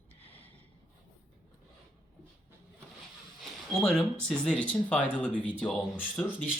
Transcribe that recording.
Umarım sizler için faydalı bir video olmuştur. Diş